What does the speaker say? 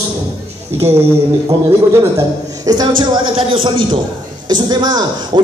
Y que con mi amigo Jonathan. Esta noche lo voy a cantar yo solito. Es un tema.